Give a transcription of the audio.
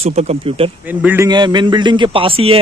Super computer. Main building है, main building के पास ही है।